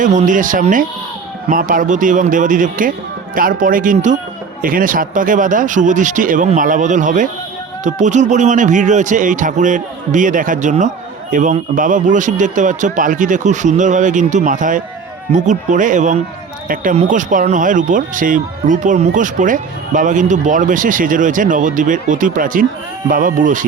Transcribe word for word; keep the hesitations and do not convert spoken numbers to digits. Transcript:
মন্দিরের সামনে মা পার্বতী এবং দেবাদিদেবকে। তারপরে কিন্তু এখানে সাত পাকে বাঁধা, শুভদৃষ্টি এবং মালাবদল হবে। তো প্রচুর পরিমাণে ভিড় রয়েছে এই ঠাকুরের বিয়ে দেখার জন্য। এবং বাবা বুড়ো শিব দেখতে পাচ্ছ পালকিতে খুব সুন্দরভাবে কিন্তু মাথায় মুকুট পরে এবং একটা মুখোশ পরানো হয় রূপোর, সেই রূপোর মুখোশ পরে বাবা কিন্তু বর বেশে সেজে রয়েছে নবদ্বীপের অতি প্রাচীন বাবা বুড়ো শিব।